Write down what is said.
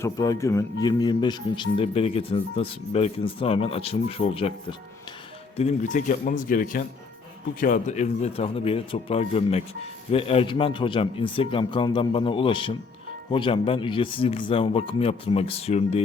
Toprağa gömün. 20-25 gün içinde bereketiniz tamamen açılmış olacaktır. Dediğim gibi tek yapmanız gereken bu kağıdı evinizin etrafında bir yere toprağa gömmek. Ve Ercüment Hocam Instagram kanalından bana ulaşın. Hocam ben ücretsiz yıldızname bakımı yaptırmak istiyorum diye.